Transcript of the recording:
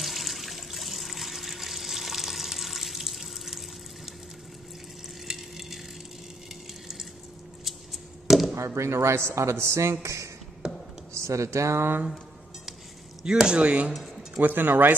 All right, bring the rice out of the sink, set it down. Usually, within a rice